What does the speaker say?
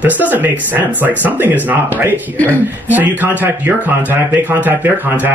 this doesn't make sense. Like, something is not right here. So you contact your contact, they contact their contact.